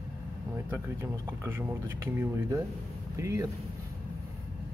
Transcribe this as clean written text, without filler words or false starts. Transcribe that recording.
Мы и так видим, насколько же мордочки милые, да? Привет!